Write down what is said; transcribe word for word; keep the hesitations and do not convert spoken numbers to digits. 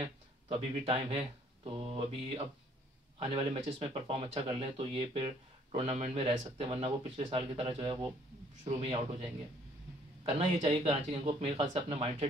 तो अभी भी टाइम है, तो अभी अब आने वाले मैचेस में परफॉर्म अच्छा कर लें तो ये फिर टूर्नामेंट में रह सकते हैं, वरना वो पिछले साल की तरह जो है वो शुरू में ही आउट हो जाएंगे। करना ये चाहिए कराची किंग्स को मेरे ख्याल से अपना माइंडसेट।